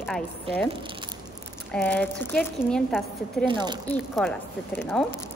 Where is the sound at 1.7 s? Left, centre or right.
Centre.